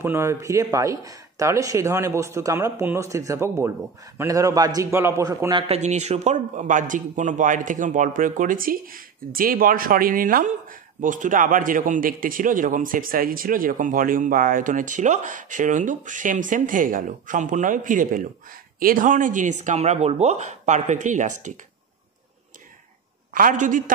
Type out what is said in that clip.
সম্পূর্ণভাবে ফিরে পাই, তাহলে সেই ধরনের বস্তুকে আমরা পূর্ণ স্থিতিস্থাপক বলবো। মানে ধরো বাহ্যিক বল অপসারণ, কোনো একটা জিনিসের উপর বাহ্যিক কোনো বাইরে থেকে বল প্রয়োগ করেছি, যেই বল সরিয়ে নিলাম, বস্তুটা আবার যেরকম দেখতে ছিল, যেরকম শেপ সাইজে ছিল, যেরকম ভলিউম বা আয়তনে ছিল, সেরকম কিন্তু সেম সেম থেকে গেল, সম্পূর্ণভাবে ফিরে পেল। এ ধরনের জিনিসকে আমরা বলবো পারফেক্টলি ইলাস্টিক। আর যদি